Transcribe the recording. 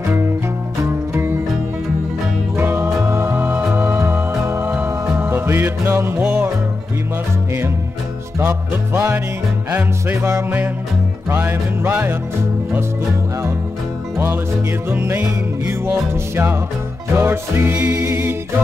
The Vietnam War we must end. Stop the fighting and save our men. Crime and riots must go out. Wallace is the name you ought to shout. George C.